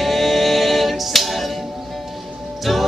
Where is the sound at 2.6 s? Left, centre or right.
Centre.